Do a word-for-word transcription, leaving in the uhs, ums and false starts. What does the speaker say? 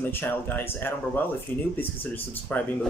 My channel, guys, Adam Baruel. If you're new, please consider subscribing.